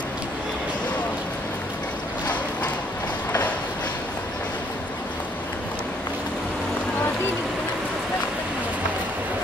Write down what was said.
Молодые люди.